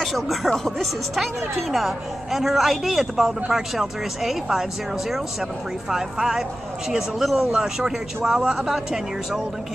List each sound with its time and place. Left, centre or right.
0.0 s a woman's voice: centre
5.9 s a man's voice: centre